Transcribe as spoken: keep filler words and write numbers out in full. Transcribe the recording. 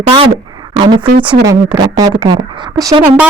ഒരുപാട് അനുഭവിച്ചവരാണ് ഈ ഉത്രട്ടാതിക്കാർ. പക്ഷേ രണ്ടായിരത്തി.